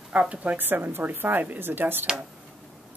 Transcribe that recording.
Optiplex 745 is a desktop.